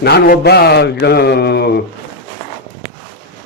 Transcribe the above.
ನಾನು ಒಬ್ಬ.